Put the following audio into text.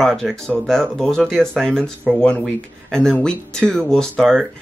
Project. So those are the assignments for 1 week, and then week 2 will start.